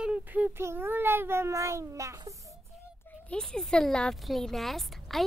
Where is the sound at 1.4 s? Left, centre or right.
Right.